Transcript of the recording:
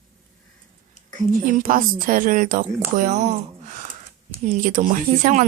흰 파스텔을 넣고요. 이게 너무 흰색만.